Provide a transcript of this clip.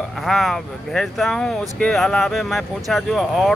हाँ भेजता हूँ। उसके अलावे मैं पूछा जो और।